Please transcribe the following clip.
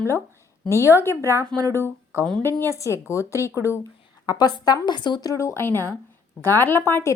నియోగి బ్రాహ్మణుడు, కౌండిన్యస్య గోత్రీకుడు, అపస్తంభ సూత్రుడు అయిన గార్లపాటి.